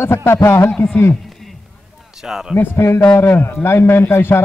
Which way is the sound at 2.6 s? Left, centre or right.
Left.